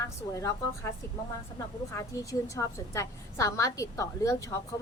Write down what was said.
ๆ สวยแล้วก็คลาสสิกมากๆสำหรับคุณลูกค้าที่ชื่นชอบสนใจ สามารถติดต่อเลือกช็อปเข้า